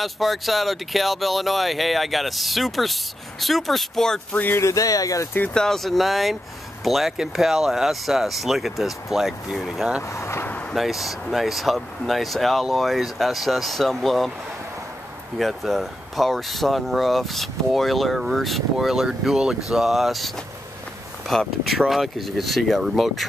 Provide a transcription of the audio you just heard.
Sparks Auto, DeKalb, Illinois. Hey, I got a super, super sport for you today. I got a 2009 Black Impala SS. Look at this black beauty, huh? Nice, nice hub, nice alloys, SS emblem. You got the power sunroof, spoiler, rear spoiler, dual exhaust. Pop the trunk. As you can see, you got remote